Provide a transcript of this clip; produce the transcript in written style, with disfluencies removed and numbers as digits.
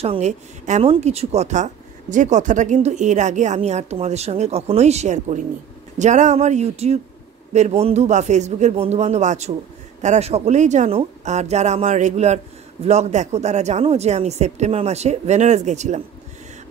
সঙ্গে এমন কিছু কথা, যে কথাটা কিন্তু এর আগে আমি আর তোমাদের সঙ্গে কখনোই শেয়ার করিনি। যারা আমার ইউটিউবের বন্ধু বা ফেসবুকের বন্ধুবান্ধব আছো তারা সকলেই জানো, আর যারা আমার রেগুলার ভ্লগ দেখো তারা জানো যে আমি সেপ্টেম্বর মাসে বেনারস গেছিলাম।